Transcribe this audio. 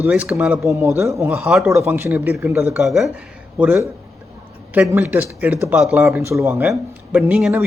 வயசுக்கு மேலே போகும்போது உங்கள் ஹார்ட்டோட ஃபங்க்ஷன் எப்படி இருக்குன்றதுக்காக ஒரு ட்ரெட்மில் டெஸ்ட் எடுத்து பார்க்கலாம் அப்படின்னு சொல்லுவாங்க. பட் நீங்கள் என்ன